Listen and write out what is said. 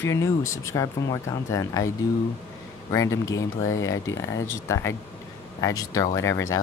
If you're new, subscribe for more content. I do random gameplay. I just throw whatever's out.